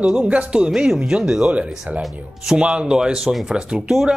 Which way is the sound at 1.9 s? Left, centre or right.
Right.